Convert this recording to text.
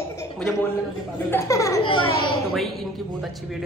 मुझे बोलने दो पागल। तो भाई इनकी बहुत अच्छी वीडियो।